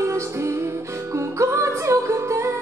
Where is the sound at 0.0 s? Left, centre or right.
Right.